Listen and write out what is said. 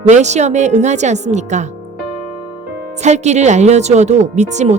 왜 시험에 응하지 않습니까? 살 길을 알려주어도 믿지